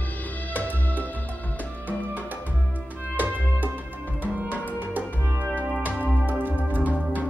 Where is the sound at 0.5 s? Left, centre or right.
Left.